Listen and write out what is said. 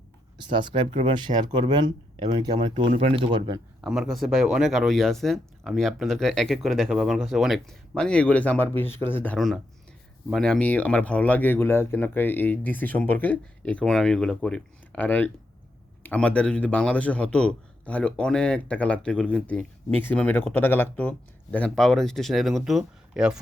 Subscribe করবেন, share করবেন এবং কি আমার একটু অনুপ্রাণিত করবেন। আমার কাছে ভাই অনেক আরও ইয়ে আছে, আমি আপনাদেরকে এক এক করে দেখাবো। আমার কাছে অনেক, মানে এগুলো হচ্ছে আমার বিশেষ করে ধারণা, মানে আমি আমার ভালো লাগে এগুলা কেন এই ডিসি সম্পর্কে, এই কারণে আমি এগুলো করি। আর আমাদের যদি বাংলাদেশে হতো তাহলে অনেক টাকা লাগতো এগুলো কিনতে, ম্যাক্সিমাম এটা কত টাকা লাগতো দেখেন। পাওয়ার স্টেশন এটা কিন্তু।